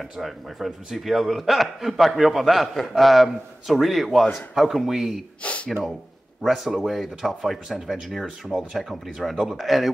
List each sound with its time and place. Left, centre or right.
0.2 s a man's voice: centre
5.4 s gasp: left
6.4 s a man's voice: centre